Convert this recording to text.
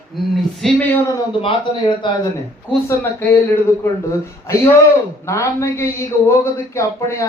ಸಿಮೆಯೋನನ ಒಂದು ಮಾತನ್ನು ಹೇಳ್ತಾ ಇದ್ದಾನೆ, ಕೂಸನ್ನ ಕೈಯಲ್ಲಿ ಹಿಡಿದುಕೊಂಡು, ಅಯ್ಯೋ, ನನಗೆ ಈಗ ಹೋಗೋದಕ್ಕೆ ಅಪ್ಪಣೆ.